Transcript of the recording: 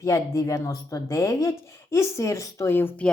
5,99 і сир стоїв.